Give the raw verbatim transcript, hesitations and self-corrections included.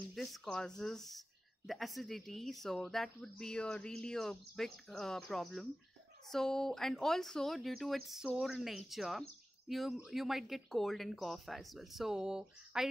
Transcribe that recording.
This causes the acidity, so that would be a really a big uh, problem. So, and also due to its sour nature, you you might get cold and cough as well. So I